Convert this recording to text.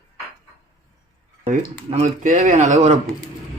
நம்மளுக்கு தேவையான அளவு உரப்பு.